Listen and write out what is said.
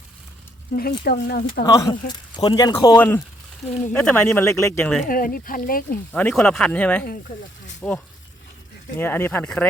นางตรงน้องตรง อ๋อ ผลยันโคน นี่นี่ แล้วทำไมนี่มันเล็กๆจังเลย เออนี่พันธุ์เล็กนี่ อ๋อนี่คนละพันธุ์ใช่ไหม เออคนละพันธุ์ โอ้เนี่ยอันนี้พันธุ์แคร